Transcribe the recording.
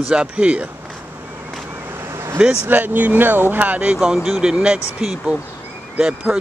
Up here. This letting you know how they gonna do the next people that purchase.